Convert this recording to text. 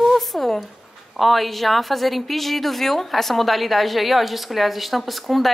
Fofo. Ó, e já fazerem pedido, viu? Essa modalidade aí, ó, de escolher as estampas com